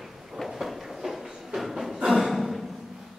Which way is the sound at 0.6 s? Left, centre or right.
Centre.